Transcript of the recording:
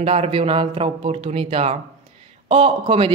Darvi un'altra opportunità. O, come